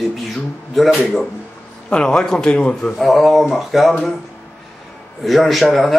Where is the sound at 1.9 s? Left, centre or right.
Centre.